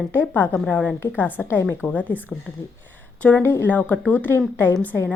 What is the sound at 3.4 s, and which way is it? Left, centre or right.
A woman's voice, left.